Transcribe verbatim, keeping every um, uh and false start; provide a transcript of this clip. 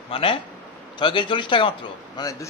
মানে ছয় কেজি চল্লিশ টাকা মাত্র, মানে।